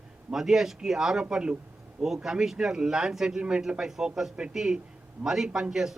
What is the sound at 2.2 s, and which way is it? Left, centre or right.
A man's voice, centre.